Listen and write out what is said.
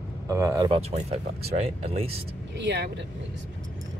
At about 25 bucks, right? At least? Yeah, I would at least.